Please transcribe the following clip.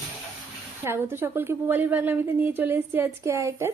স্বাগত সকলকে পূবালীর পাগলামিতে নিয়ে চলে এসেছি আজকে একটা।